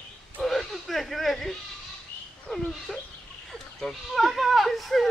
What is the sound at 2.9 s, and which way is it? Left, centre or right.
Fowl, centre.